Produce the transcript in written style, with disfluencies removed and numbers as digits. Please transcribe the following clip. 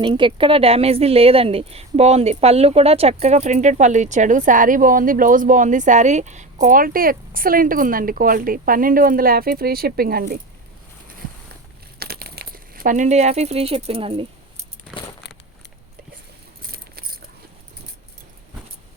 ఇంకెక్కడ డ్యామేజ్ లేదండి. బాగుంది. పళ్ళు కూడా చక్కగా ప్రింటెడ్ పళ్ళు ఇచ్చాడు. శారీ బాగుంది, బ్లౌజ్ బాగుంది. శారీ క్వాలిటీ ఎక్సలెంట్గా ఉందండి. Quality. 1250 free shipping అండి. 1250 ఫ్రీ షిప్పింగ్ అండి.